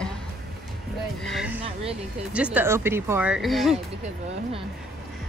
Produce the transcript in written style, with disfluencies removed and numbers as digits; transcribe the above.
But no, not really. Cause just the uppity part. Right, because.